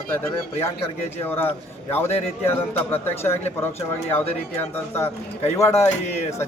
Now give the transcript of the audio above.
ಇದ್ದೇವೆ. ಪ್ರಿಯಾಂಕ್ ಖರ್ಗೆಜಿ ಅವರ ಯಾವುದೇ ರೀತಿಯಾದಂಥ ಪ್ರತ್ಯಕ್ಷ ಆಗಲಿ ಪರೋಕ್ಷವಾಗಿ ಯಾವುದೇ ರೀತಿಯಾದಂಥ ಕೈವಾಡ ಈ.